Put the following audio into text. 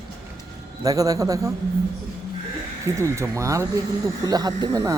দেখো দেখো দেখো কি তুলছো, মারবে কিন্তু, ফুলে হাত দেবে না।